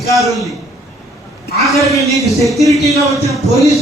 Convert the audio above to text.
అధికారుల్ని, ఆఖరికి నీకు సెక్యూరిటీగా వచ్చిన పోలీసు.